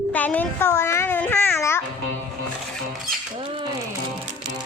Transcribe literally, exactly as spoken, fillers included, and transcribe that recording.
แต่นินโตนะนินห้าแล้ว เฮ้ย